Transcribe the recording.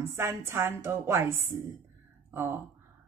三餐都外食哦。